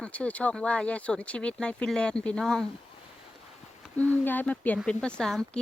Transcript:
ชื่อช่องว่ายายสนชีวิตในฟินแลนด์พี่น้อง ยายมาเปลี่ยนเป็นภาษาอังกฤษ